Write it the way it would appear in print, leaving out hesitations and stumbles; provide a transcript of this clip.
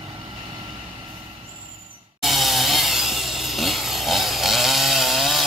(no speech)